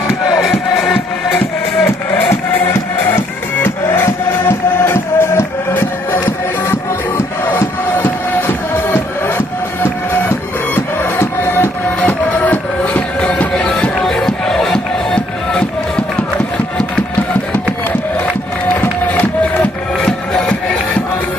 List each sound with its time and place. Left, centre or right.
0.3 s music: centre
3.9 s music: left
10.7 s music: left
12.4 s music: left
13.9 s music: centre
18.8 s music: left
20.0 s music: centre